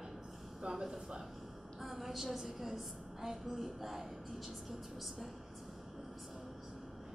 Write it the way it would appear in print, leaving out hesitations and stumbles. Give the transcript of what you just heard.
Going with the flow. I chose it because I believe that it teaches kids respect for themselves.